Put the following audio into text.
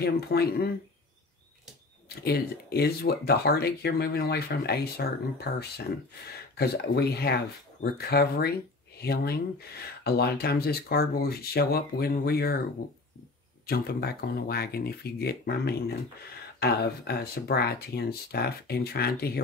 Pinpointing is what the heartache you're moving away from a certain person. Because we have recovery, healing. A lot of times this card will show up when we are jumping back on the wagon, if you get my meaning, of sobriety and stuff, and trying to heal.